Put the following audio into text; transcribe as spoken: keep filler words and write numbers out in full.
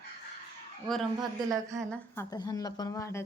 वरण भात दिला खायला, आता ह्यांना पण वाढायचं.